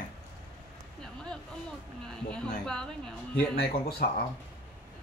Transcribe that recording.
Dạ mới được có một ngày, ngày hôm qua với ngày hôm nay. Hiện nay con có sợ không?